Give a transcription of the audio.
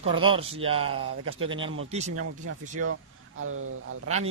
Corredors hi ha de Castelló, que n'hi ha moltíssim, hi ha moltíssima afició al running.